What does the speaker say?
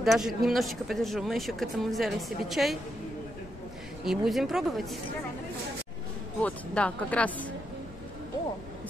Даже немножечко подержу. Мы еще к этому взяли себе чай и будем пробовать. Вот, да, как раз. О!